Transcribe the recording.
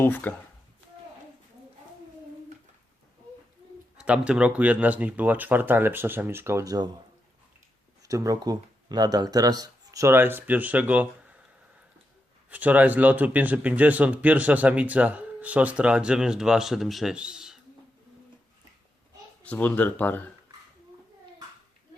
Czołówka. W tamtym roku jedna z nich była czwarta lepsza samiczka oddziału. W tym roku nadal. Teraz wczoraj z pierwszego, wczoraj z lotu 550, pierwsza samica, siostra 9276. Z Wunderpar.